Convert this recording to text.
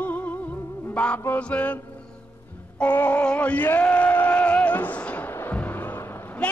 Papa said, oh yes.